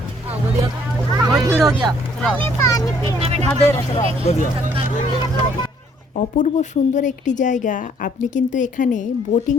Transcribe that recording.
बहुत भीड़ हो गया, चलो। हाँ, दे रहे, चलो। অপূর্ব সুন্দর একটি জায়গা। আপনি কিন্তু এখানে বোটিং।